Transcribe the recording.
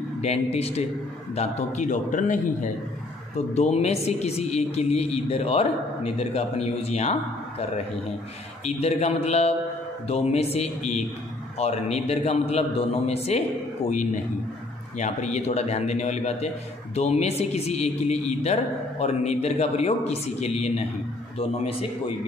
Dentist दांतों की doctor नहीं है। तो दो में से किसी एक के लिए ईदर और नीदर का अपन यूज यहाँ कर रहे हैं। ईदर का मतलब दो में से एक और नीदर का मतलब दोनों में से कोई नहीं। यहाँ पर ये थोड़ा ध्यान देने वाली बात है, दो में से किसी एक के लिए ईदर और नीदर का प्रयोग किसी के लिए नहीं, दोनों में से कोई भी।